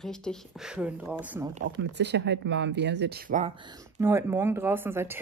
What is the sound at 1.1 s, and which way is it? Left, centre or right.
Speech, right.